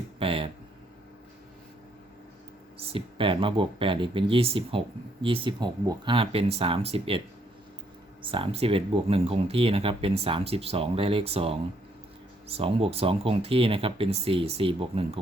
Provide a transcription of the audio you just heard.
18 18 มาบวก 8 อีกเป็น 26 26 บวก 5 เป็น 31 31 บวก 1 คงที่นะครับ เป็น 32 ได้เลข 2 2 บวก 2 คงที่นะครับ เป็น 4 4 บวก 1 คง